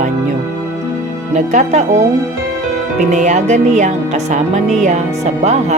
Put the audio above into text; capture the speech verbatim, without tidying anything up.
Banyo. Nagkataong pinayagan niya ang kasama niya sa bahay.